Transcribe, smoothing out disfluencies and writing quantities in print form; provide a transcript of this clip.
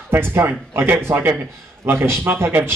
Thanks for coming. I gave like a schmuck, I gave.